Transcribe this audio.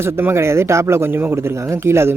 சுத்தமாக கிடையாது. டாப்பில் கொஞ்சமாக கொடுத்துருக்காங்க, கீழே அது.